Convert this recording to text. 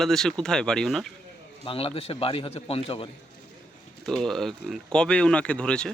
বাংলাদেশে কোথায় বাড়ি ওনার? বাংলাদেশে বাড়ি হচ্ছে পঞ্চগড়ে। তো কবে ওনাকে ধরেছে?